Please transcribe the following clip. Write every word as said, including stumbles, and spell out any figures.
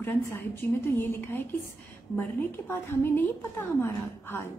ग्रंथ साहिब जी में तो ये लिखा है कि मरने के बाद हमें नहीं पता हमारा हाल।